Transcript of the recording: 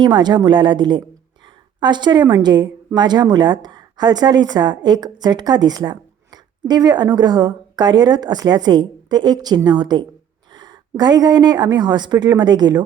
माझ्या मुलाला दिले. आश्चर्य म्हणजे माझ्या मुलात हालचालीचा एक झटका दिसला. दिव्य अनुग्रह कार्यरत असल्याचे ते एक चिन्ह होते. घाईघाईने आम्ही हॉस्पिटलमध्ये गेलो.